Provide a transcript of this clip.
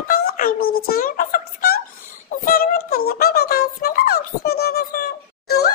और मेरे चैनल को सब्सक्राइब जरूर करिए। Bye bye guys, मिलते हैं नेक्स्ट वीडियो के साथ।